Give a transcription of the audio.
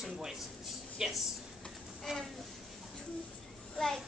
Voices. Yes. Like.